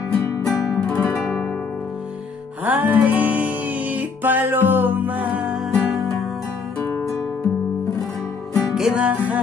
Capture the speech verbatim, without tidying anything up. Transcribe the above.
Ay, paloma, que baja.